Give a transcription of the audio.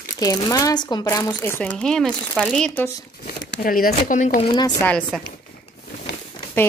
¿Qué más? Compramos eso en gema, esos palitos. En realidad se comen con una salsa.